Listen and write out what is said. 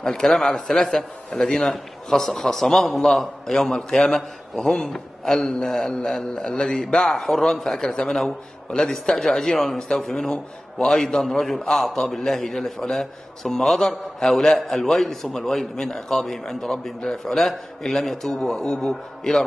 الكلام على الثلاثة الذين خصمهم الله يوم القيامة، وهم الذي باع حرا فأكل ثمنه، والذي استأجر أجيرا ولم يستوفي منه، وأيضا رجل أعطى بالله جل في علاه ثم غدر. هؤلاء الويل ثم الويل من عقابهم عند ربهم جل في علاه إن لم يتوبوا وأوبوا إلى.